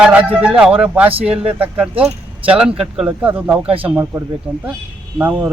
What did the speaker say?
ರಾಜ್ಯದಲ್ಲಿ ಅವರ ಭಾಷೆಯಲ್ಲೇ ತಕ್ಕಂತೆ ಚಲನ್ ಕಟ್ಕೊಳ್ಳೋಕ್ಕೆ ಅದೊಂದು ಅವಕಾಶ ಮಾಡಿಕೊಡ್ಬೇಕು ಅಂತ ನಾವು.